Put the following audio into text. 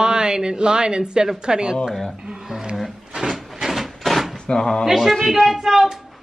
Line instead of cutting a. Oh yeah. All right. That's not how This should be good, so.